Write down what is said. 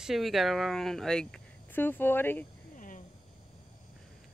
Shit, we got around like 240.